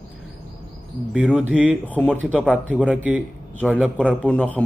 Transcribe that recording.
বিৰোধী সমৰ্থিত প্ৰাৰ্থীগৰাকী জয়লাভ কৰাৰ পূৰ্ণ।